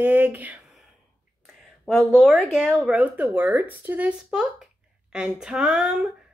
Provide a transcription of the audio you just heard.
Well, Laura Gehl wrote the words to this book, and Tom